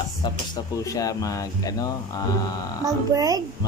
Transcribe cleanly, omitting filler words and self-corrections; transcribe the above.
Tapos na po siya mag Mag-bird?